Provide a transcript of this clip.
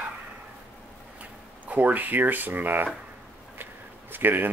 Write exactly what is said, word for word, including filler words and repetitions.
Cord here, some, uh, let's get it in.